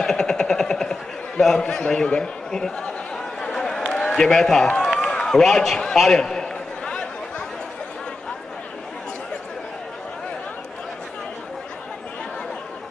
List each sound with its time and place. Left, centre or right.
0.0 s a sound: centre
1.6 s a man's voice: centre
3.3 s a sound: centre
3.9 s a man's voice: centre
5.0 s run: centre
5.9 s a man's voice: centre
6.9 s chatter: centre